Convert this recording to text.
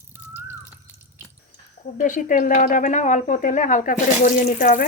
খুব বেশি তেল দেওয়া যাবে না, অল্প তেলে হালকা করে গড়িয়ে নিতে হবে।